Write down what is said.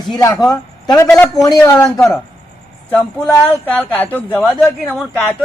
રાખો, તમે પેલા પોણી વાળા કરો. ચંપુલાલ, કાલ કાચો જવા દો કે અમને કાચો.